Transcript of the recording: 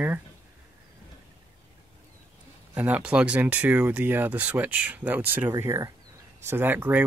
And that plugs into the switch that would sit over here. So that gray